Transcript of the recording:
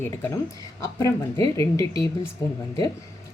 எடுக்கணும். அப்புறம் வந்து 2 டேபிள் ஸ்பூன் வந்து